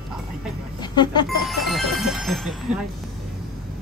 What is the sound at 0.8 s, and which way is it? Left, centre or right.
Speech, centre.